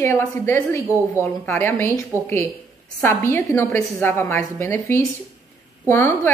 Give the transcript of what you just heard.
Ela se desligou voluntariamente porque sabia que não precisava mais do benefício. Quando